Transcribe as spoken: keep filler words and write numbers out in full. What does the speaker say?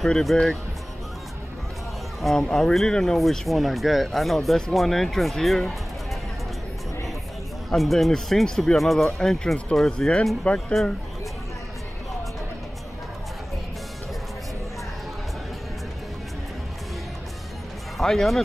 Pretty big. Um, I really don't know which one I get. I know there's one entrance here, and then it seems to be another entrance towards the end back there. I honestly